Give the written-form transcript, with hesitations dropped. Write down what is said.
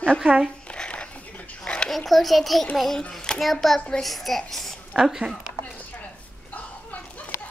Okay. And close I take my notebook with this. Okay.